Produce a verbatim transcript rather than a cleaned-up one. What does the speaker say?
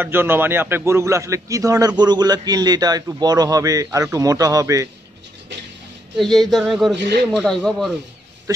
জন্য মানে আপনার গরুগুলো আসলে কি ধরনের গরুগুলো কিনলে এটা একটু বড় হবে আর একটু মোটা হবে? এই যে এই ধরনের গরু কিনলে মোটা হইব, বড় হইব। তো।